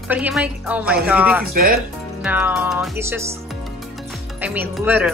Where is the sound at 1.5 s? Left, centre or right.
Right.